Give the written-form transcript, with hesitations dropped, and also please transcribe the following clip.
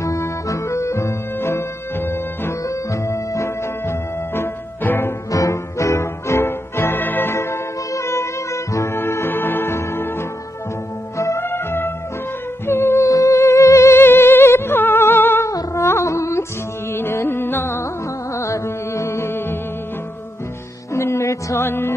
비바람 치는 날을 눈물 전.